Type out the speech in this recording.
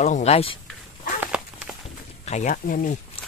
Tolong guys. Kayaknya nih.